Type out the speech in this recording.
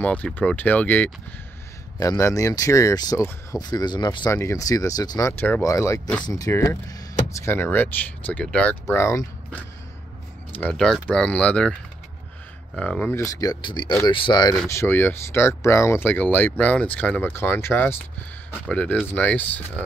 MultiPro tailgate. And then the interior, so hopefully there's enough sun you can see this. It's not terrible. I like this interior. It's kind of rich. It's like a dark brown leather. Let me just get to the other side and show you. It's dark brown with like a light brown. It's kind of a contrast, but it is nice.